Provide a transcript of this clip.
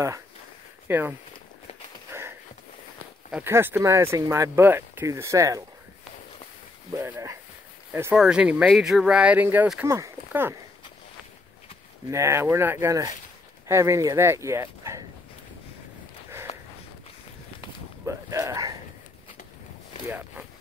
You know, customizing my butt to the saddle. But as far as any major riding goes, come on, come on. Nah, we're not gonna have any of that yet. But yeah.